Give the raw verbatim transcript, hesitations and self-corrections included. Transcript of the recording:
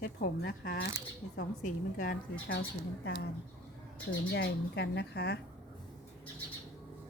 เซ็ตผมนะคะมีสองสีเหมือนกัน สีเทาสีน้ำตาล ผืนใหญ่เหมือนกันนะคะ